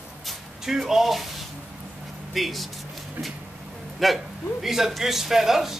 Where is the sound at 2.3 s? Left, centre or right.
Centre.